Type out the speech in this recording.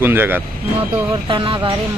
কোন জায়গা? মধুপুর থানা, বাড়ি।